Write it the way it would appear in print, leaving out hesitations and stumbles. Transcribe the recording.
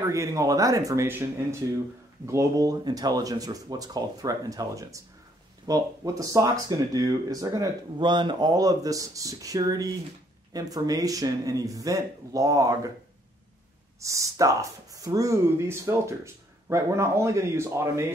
Aggregating all of that information into global intelligence, or what's called threat intelligence. Well, what the SOC's going to do is they're going to run all of this security information and event log stuff through these filters, right? We're not only going to use automation.